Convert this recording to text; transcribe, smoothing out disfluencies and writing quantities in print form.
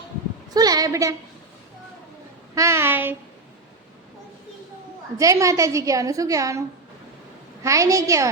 શું લાવે બેટા? હાય, જય માતાજી કહેવાનું. શું કહેવાનું? હાય નહીં કહેવાનું.